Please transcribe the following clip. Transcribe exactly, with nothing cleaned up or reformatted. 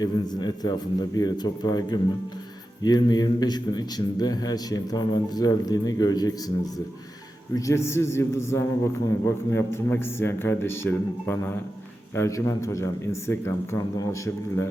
Evinizin etrafında bir yere toprağa gömün. yirmi yirmi beş gün içinde her şeyin tamamen düzeldiğini göreceksinizdir. Ücretsiz yıldızname bakımı, bakım yaptırmak isteyen kardeşlerim bana Ercüment Hocam Instagram kanalından ulaşabilirler.